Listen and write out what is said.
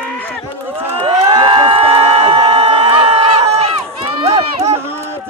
सफल हुनेछ। यो पुरस्कार।